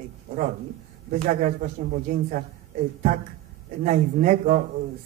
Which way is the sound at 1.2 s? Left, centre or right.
Right.